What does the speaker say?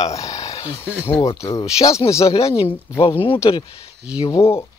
Вот. Сейчас мы заглянем вовнутрь его.